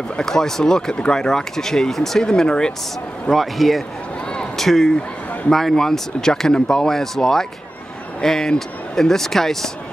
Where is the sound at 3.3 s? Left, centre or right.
Centre.